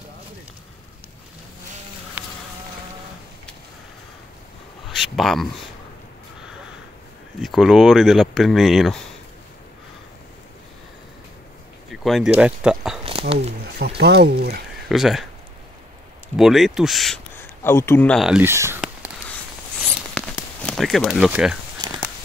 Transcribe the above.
Sbam! I colori dell'Appennino. Qua in diretta. Paura, fa paura. Cos'è? Boletus autumnalis. E che bello che è.